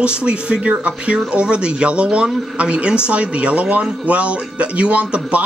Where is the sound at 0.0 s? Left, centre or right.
Right.